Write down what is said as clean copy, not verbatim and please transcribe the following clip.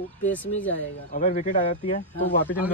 Pace में जाएगा। अगर विकेट आ जाती है तो वापस।